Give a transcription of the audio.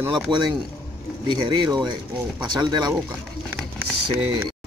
No la pueden digerir o pasar de la boca. Se